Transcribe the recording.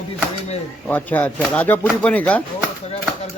सगळी मिळेल. अच्छा, राजापुरी पण आहे का? हो, सगळ्या प्रकारच्या.